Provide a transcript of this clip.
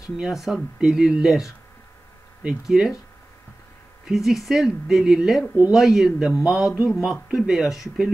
Kimyasal deliller girer. Fiziksel deliller olay yerinde mağdur, maktul veya şüpheli.